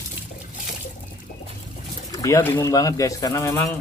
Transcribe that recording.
Dia bingung banget guys, karena memang